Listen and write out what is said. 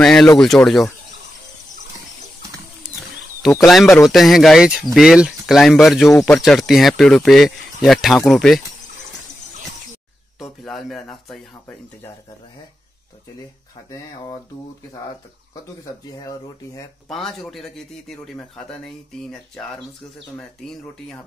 मैं लोग चढ़ जो। तो क्लाइंबर होते हैं guys, bell climber जो ऊपर चढ़ती हैं पेड़ों पे या ठाकुरों पे। तो फिलहाल मेरा नाश्ता यहाँ पर इंतजार कर रहा है, तो चलिए खाते हैं। और दूध के साथ कद्दू की सब्जी है और रोटी है। 5 रोटी रखी थी, इतनी रोटी मैं खाता नहीं, 3 या 4 मुश्किल से, तो मैं 3 रोटी यहाँ।